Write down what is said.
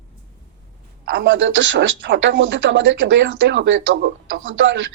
আমাদের তো 6টার মধ্যে তো আমাদেরকে বের হতে হবে, তখন তো আর।